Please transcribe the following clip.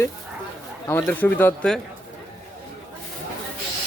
আমাদের সুবিধার্থে।